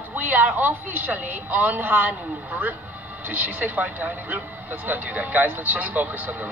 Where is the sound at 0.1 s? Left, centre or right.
Right.